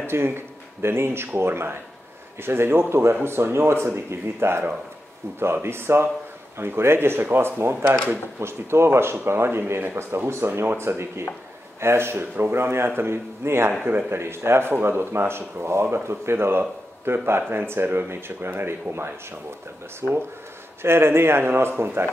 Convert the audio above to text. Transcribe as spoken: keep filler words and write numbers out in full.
De nincs kormány. És ez egy október huszonnyolcadiki vitára utal vissza, amikor egyesek azt mondták, hogy most itt olvassuk a Nagy Imrének azt a huszonnyolcadiki első programját, ami néhány követelést elfogadott, másokról hallgatott, például a többpártrendszerről még csak olyan elég homályosan volt ebbe szó. És erre néhányan azt mondták,